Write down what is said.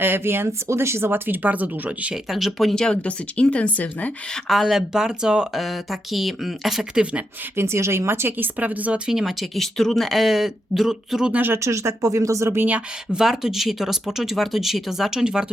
Więc uda się załatwić bardzo dużo dzisiaj. Także poniedziałek dosyć intensywny, ale bardzo taki efektywny. Więc jeżeli macie jakieś sprawy do załatwienia, macie jakieś trudne rzeczy, że tak powiem, do zrobienia, warto dzisiaj to rozpocząć, warto dzisiaj to zacząć, warto